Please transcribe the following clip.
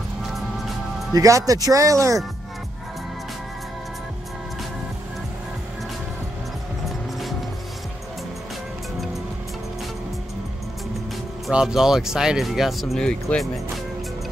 You got the trailer. Rob's all excited. He got some new equipment.